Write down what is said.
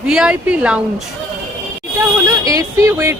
VIP lounge. এটা হলো AC wait.